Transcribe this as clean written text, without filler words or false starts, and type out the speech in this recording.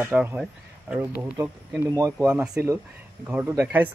হয়। আৰু বহুতক কিন্তু মই কোৱা নাছিলোঁ, ঘৰটো দেখাইছিলোঁ।